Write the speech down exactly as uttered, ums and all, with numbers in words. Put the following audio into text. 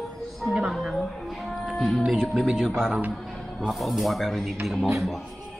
Hindi maanghang. Medyo, medyo parang mapaubo ka pero hindi, hindi ka maubo.